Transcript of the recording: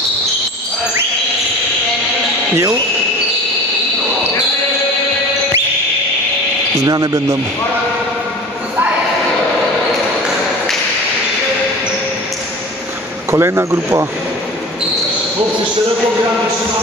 Nie. Zmiany będą. Kolejna grupa. Chłopcy, szeroko gramy.